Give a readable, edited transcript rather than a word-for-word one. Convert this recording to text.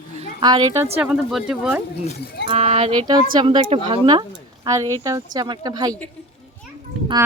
আর এটা হচ্ছে আমাদের বার্থডে বয়, আর এটা হচ্ছে আমাদের একটা ভাগনা, আর এটা হচ্ছে আমার একটা ভাই।